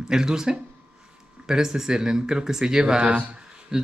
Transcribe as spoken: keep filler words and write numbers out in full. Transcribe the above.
El dulce. Pero este es el, creo que se lleva el